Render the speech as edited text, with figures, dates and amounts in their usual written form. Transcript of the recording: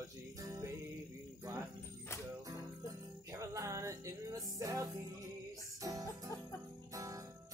Baby, why don't you go? Carolina in the southeast.